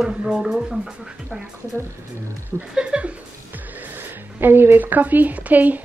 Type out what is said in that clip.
Would have rolled over and crushed it by accident. Yeah. Anyways, coffee, tea.